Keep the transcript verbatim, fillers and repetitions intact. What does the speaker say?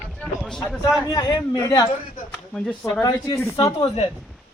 आता आम्ही आहे मेढ्यात. म्हणजे सकाळचे सात वाजले आहेत.